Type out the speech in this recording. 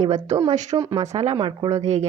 ಇವತ್ತು ಮಶ್ರೂಮ್ ಮಸಾಲ ಮಾಡ್ಕೊಳ್ಳೋದು ಹೇಗೆ.